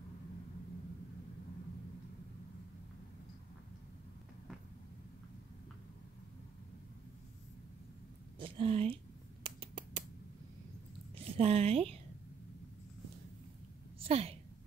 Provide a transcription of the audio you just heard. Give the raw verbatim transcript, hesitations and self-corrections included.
Sigh. Sigh. Sigh.